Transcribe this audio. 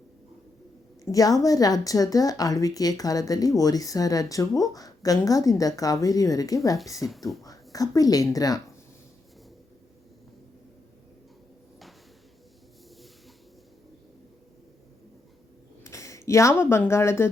ಯಾವ ರಾಜ್ಯದ ಆಳ್ವಿಕೆಯ ಕಾಲದಲ್ಲಿ ಒರಿಸ್ಸಾ ರಾಜ್ಯವು ಗಂಗಾದಿಂದ ಕಾವೇರಿಯವರೆಗೆ ವ್ಯಾಪಿಸಿತ್ತು? ಕಪಿಲೇಂದ್ರ. ಯಾವ ಬಂಗಾಳದ